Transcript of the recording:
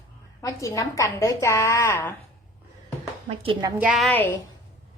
มากินนำกันเด้อจ้า มากินนำยาย